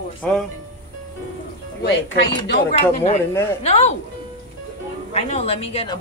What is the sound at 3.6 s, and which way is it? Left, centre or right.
Speech, left.